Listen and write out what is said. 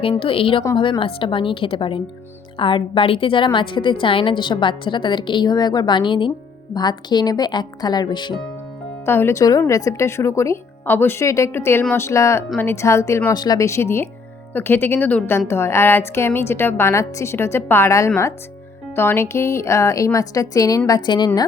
কিন্তু এই রকমভাবে মাছটা বানিয়ে খেতে পারেন। আর বাড়িতে যারা মাছ খেতে চায় না, যেসব বাচ্চারা, তাদেরকে এইভাবে একবার বানিয়ে দিন, ভাত খেয়ে নেবে এক থালার বেশি। তাহলে চলুন রেসিপিটা শুরু করি। অবশ্যই এটা একটু তেল মশলা, মানে ঝাল তেল মশলা বেশি দিয়ে, তো খেতে কিন্তু দুর্দান্ত হয়। আর আজকে আমি যেটা বানাচ্ছি সেটা হচ্ছে পাড়াল মাছ। তো অনেকেই এই মাছটা চেনেন বা চেনেন না।